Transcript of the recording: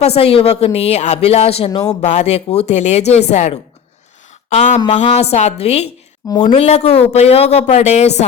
యువకుని అభిలాషను భార్యకు తెలియజేశాడు. ఆ మహాసాధ్వి మునులకు ఉపయోగపడే.